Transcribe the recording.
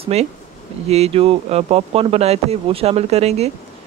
इसमें ये जो पॉपकॉर्न बनाए थे वो शामिल करेंगे।